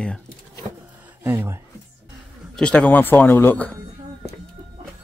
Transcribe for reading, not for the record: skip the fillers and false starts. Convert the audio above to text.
Anyway, just having one final look.